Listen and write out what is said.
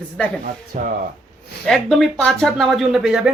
দেখেন। আচ্ছা, একদমই 5 হাত নামাজি ওড়না পেয়ে যাবেন।